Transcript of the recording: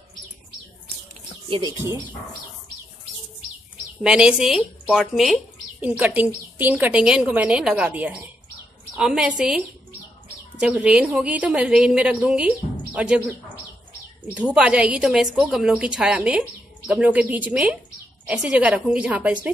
ये देखिए, मैंने इसे पॉट में इन कटिंग, 3 कटिंग है, इनको मैंने लगा दिया है। अब मैं इसे जब रेन होगी तो मैं रेन में रख दूंगी और जब धूप आ जाएगी तो मैं इसको गमलों की छाया में, गमलों के बीच में ऐसी जगह रखूंगी जहां पर इसमें।